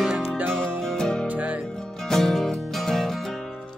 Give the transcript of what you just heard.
Dog Town.